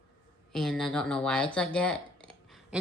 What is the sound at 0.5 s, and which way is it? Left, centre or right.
Speech, centre.